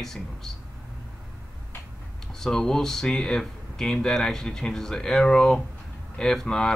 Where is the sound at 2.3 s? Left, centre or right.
Centre.